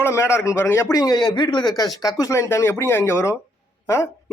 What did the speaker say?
எவ்வளோ மேடாக இருக்குன்னு பாருங்கள். எப்படி இங்கே வீட்டுக்கு கக்கூஸ் லைன் தண்ணி எப்படிங்க இங்கே வரும்? ஆ?